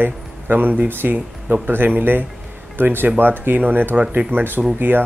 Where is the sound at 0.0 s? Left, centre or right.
Right.